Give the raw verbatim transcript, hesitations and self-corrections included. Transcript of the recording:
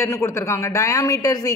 கொடுத்துருக்காங்க. டயாமீட்டர்.